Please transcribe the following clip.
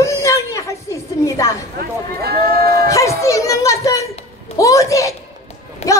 분명히 할 수 있습니다. 할 수 있는 것은 오직.